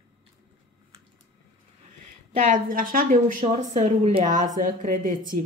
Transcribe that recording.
Dar așa de ușor se rulează, credeți-mă.